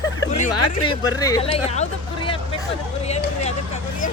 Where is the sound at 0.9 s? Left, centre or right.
Centre.